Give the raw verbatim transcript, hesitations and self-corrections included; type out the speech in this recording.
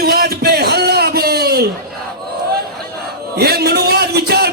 वाद पे हल्ला बोल. ये मनुवाद विचार.